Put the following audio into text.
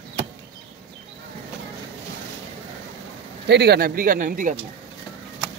Straight காட்டினேன், இப்படி காட்டினேன், இப்படி காட்டினேன்.